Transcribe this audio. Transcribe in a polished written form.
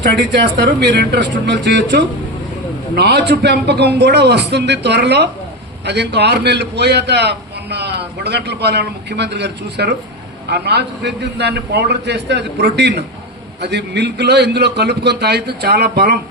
Study చేస్తారు. మీరు interest ఉన్న చేయొచ్చు. నాచు పెంపకం కూడా వస్తుంది త్వరలో. అది ఇంకా 6 నెలలు పోయాక మొన్న బుడగట్లపాలెంలో ముఖ్యమంత్రి గారు చూశారు. ఆ నాచు పెంచిన దాన్ని పౌడర్ చేస్తే అది ప్రోటీన్, అది మిల్క్లో ఇందులో కలుపుకొని తాగితే చాలా బలం.